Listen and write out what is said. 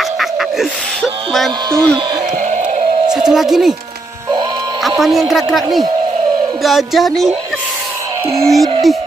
Mantul. Satu lagi nih. Apa nih yang gerak-gerak nih? Gajah nih. Widih.